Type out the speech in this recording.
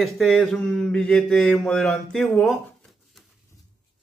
Este es un billete, un modelo antiguo.